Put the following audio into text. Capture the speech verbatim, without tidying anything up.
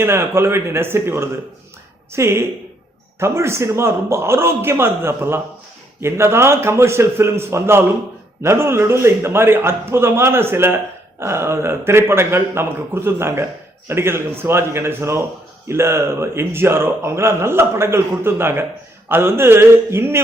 கொல்ல வேண்டிய நெசசிட்டி வருது? சி, தமிழ் சினிமா ரொம்ப ஆரோக்கியமாக இருந்தது அப்போல்லாம். என்னதான் கமர்ஷியல் ஃபிலிம்ஸ் வந்தாலும் நடுவில் நடுவில் இந்த மாதிரி அற்புதமான சில அஹ், திரைப்படங்கள் நமக்கு கொடுத்துருந்தாங்க. நடிகர் திலகம் சிவாஜி கணேசனோ இல்லை எம்ஜிஆரோ, அவங்களாம் நல்ல படங்கள் கொடுத்துருந்தாங்க. அது வந்து இன்னி.